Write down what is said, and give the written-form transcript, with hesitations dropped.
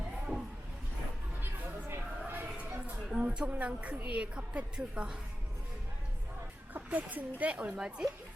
엄청난 크기의 카페트가. 카페트인데 얼마지?